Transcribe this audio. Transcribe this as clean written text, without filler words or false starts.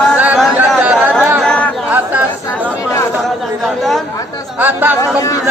Dan jajarannya atas pembinaan.